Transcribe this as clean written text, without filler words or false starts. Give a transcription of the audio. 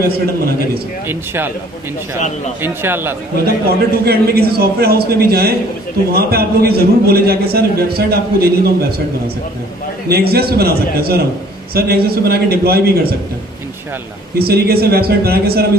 Website हम बना के दे सकते हैं। इंशाअल्लाह, इंशाअल्लाह, इंशाअल्लाह। मतलब Quarter 2 के एंड में किसी सॉफ्टवेयर हाउस में भी जाएं तो वहाँ पे आप लोग ये ज़रूर बोले जाके सर वेबसाइट आपको देनी है तो हम वेबसाइट बना सकते हैं, नेक्स्ट पे बना सकते हैं सर, हम सर नेक्स्ट पे बना के डिप्लॉय भी कर सकते हैं। इंशाअल्लाह। इस तरीके से वेबसाइट बना के सर हम।